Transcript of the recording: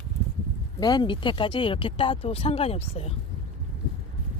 맨 밑에까지 이렇게 따도 상관이 없어요.